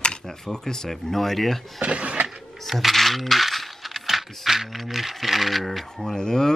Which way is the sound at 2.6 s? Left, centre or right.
Centre.